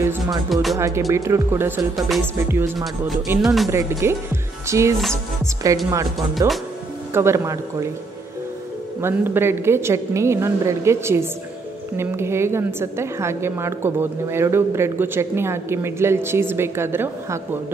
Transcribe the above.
Use ಮಾಡ್ಬೋದು, ಹಾಗೆ beetroot ಕೂಡ ಸ್ವಲ್ಪ ಬೇಯಿಸ್ಬಿಟ್ಟು ಯೂಸ್ ಮಾಡ್ಬೋದು. ಇನ್ನೊಂದು ಬ್ರೆಡ್ಗೆ ಚೀಸ್ ಸ್ಪ್ರೆಡ್ ಮಾಡಿಕೊಂಡು ಕವರ್ ಮಾಡ್ಕೊಳ್ಳಿ. ಒಂದು ಬ್ರೆಡ್ಗೆ ಚಟ್ನಿ, ಇನ್ನೊಂದು ಬ್ರೆಡ್ಗೆ ಚೀಸ್. ನಿಮಗೆ ಹೇಗೆ ಅನಿಸುತ್ತೆ ಹಾಗೆ ಮಾಡ್ಕೋಬೋದು. ನೀವು ಎರಡು ಬ್ರೆಡ್ಗೂ ಚಟ್ನಿ ಹಾಕಿ ಮಿಡ್ಲಲ್ಲಿ ಚೀಸ್ ಬೇಕಾದರೂ ಹಾಕ್ಬೋದು.